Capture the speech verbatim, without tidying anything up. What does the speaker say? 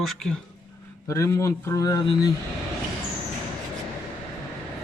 Трошки ремонт проведений.